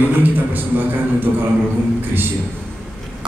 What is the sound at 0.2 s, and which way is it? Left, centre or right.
Speech, right.